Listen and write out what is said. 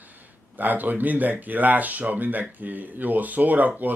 Tehát, hogy mindenki lássa, mindenki jól szórakozzon.